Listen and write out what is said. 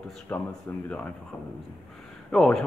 Des Stammes dann wieder einfacher lösen. Ja, ich